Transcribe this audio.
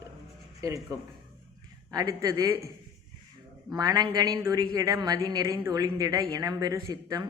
இருக்கும். அடுத்தது மனங்கனிந்துருகிட மதி நிறைந்து ஒளிந்திட இனம்பெரு சித்தம்.